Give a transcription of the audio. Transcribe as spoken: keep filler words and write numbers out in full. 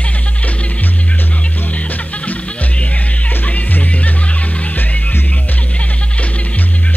You like that? You like that?